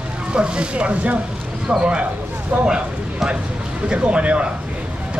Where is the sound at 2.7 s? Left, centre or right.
Centre.